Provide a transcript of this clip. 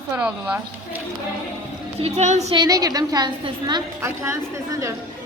Oldular. Twitter'ın şeyine girdim, kendi sitesine. Ay, kendi sitesine diyorum.